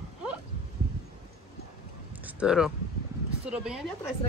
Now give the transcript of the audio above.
Estourou. Estourou bem ali atrás. Será